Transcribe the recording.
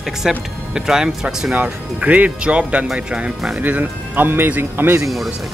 Except the Triumph Thruxton R. Great job done by Triumph, man. It is an amazing, amazing motorcycle.